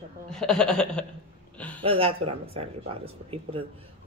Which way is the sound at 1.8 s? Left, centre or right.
Right.